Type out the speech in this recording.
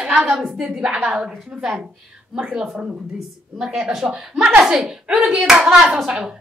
Sagaalka ama sideediiba cagaha la gashay, ma fahanti? Markii la furna ku daysi, markay dhasho ma dhashay, cunuga iyo dalqadaha isla socdo.